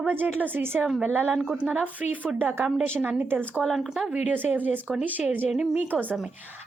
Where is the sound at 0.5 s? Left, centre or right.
Right.